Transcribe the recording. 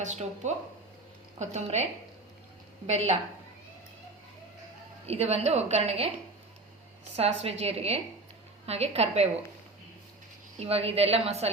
ಅಷ್ಟು ಉಪ್ಪು, ಕೊತ್ತಂಬರಿ, ಬೆಲ್ಲ. ಇದು ಬಂದು ಒಗ್ಗರಣೆಗೆ ಸಾಸಿವೆ, ಜೀರಿಗೆ, ಹಾಗೆ ಕರಿಬೇವು. ಇವಾಗ ಇದೆಲ್ಲ ಮಸಾಲೆ.